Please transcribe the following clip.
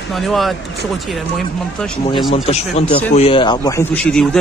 Nani wa tebɣuti, lmuhim 18. Lmuhim 18 ffɣent a xuya Muḥi, tuci-d iwdan.